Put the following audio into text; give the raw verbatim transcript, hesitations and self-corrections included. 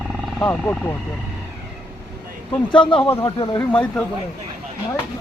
हां, गोटू हॉटेल. तुमच्याच नावात हॉटेल आहे, माहीतच नाही, माहीत.